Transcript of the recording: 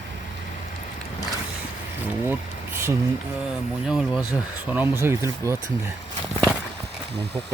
옷은 모양을 봐서 소나무색이 될 것 같은데 한번 볼까요?